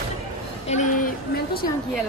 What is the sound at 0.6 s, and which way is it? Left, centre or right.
Speech, left.